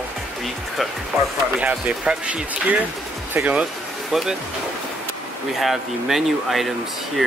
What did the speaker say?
We cook. We have the prep sheets here. Take a look, flip it. We have the menu items here.